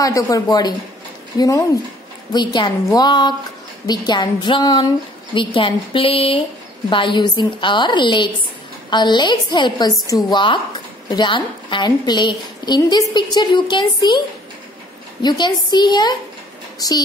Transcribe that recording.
Part of our body. You know, we can walk, we can run, we can play by using our legs. Our legs help us to walk, run and play. In this picture you can see here, she